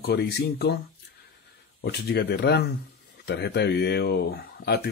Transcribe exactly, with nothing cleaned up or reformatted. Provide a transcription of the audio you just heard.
Core i cinco, ocho gigas de RAM, tarjeta de video A T I.